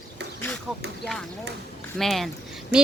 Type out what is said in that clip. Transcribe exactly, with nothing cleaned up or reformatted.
มีครบทุกอย่างเลย แม่นมี